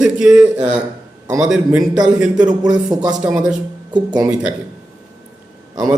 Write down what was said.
থেকে আমাদের মেন্টাল হেলথের ওপরে ফোকাসটা আমাদের খুব কমই থাকে। আমাদের।